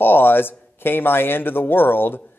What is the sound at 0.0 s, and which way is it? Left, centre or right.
Speech, left.